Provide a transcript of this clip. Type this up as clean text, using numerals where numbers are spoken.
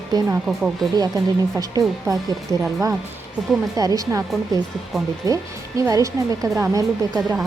ಉಪ್ಪೇನು ಹಾಕೋಕೆ ಹೋಗಬೇಡಿ, ಯಾಕಂದರೆ ನೀವು ಫಸ್ಟೇ ಉಪ್ಪು ಹಾಕಿರ್ತೀರಲ್ವ. ಉಪ್ಪು ಮತ್ತು ಅರಿಶಿನ ಹಾಕ್ಕೊಂಡು ಬೇಯಿಸಿಟ್ಕೊಂಡಿದ್ವಿ. ನೀವು ಅರಿಶಿನ ಬೇಕಾದರೆ ಆಮೇಲೂ ಬೇಕಾದರೆ.